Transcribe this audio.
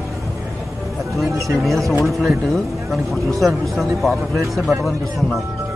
Actually ఇది 7 years old flight, కానీ ఇప్పుడు చూస్తే అనిపిస్తుంది పాత ఫ్లైట్సే బెటర్ అనిపిస్తుంది నాకు.